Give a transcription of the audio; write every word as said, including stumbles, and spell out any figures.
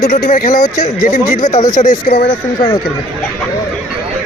দুটো টিমের খেলা হচ্ছে, যে টিম জিতবে তাদের সাথে এসকে বাবাইরা সেমিফাইনাল খেলবে।